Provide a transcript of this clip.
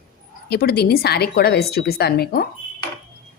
ఇప్పుడు దీన్ని శారీకి కూడా వేసి చూపిస్తాను మీకు.